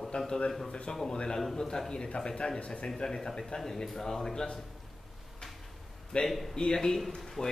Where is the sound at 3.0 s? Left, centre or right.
Centre.